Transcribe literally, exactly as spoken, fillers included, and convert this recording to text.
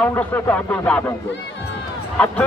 से कहते जावेंगे। अच्छे।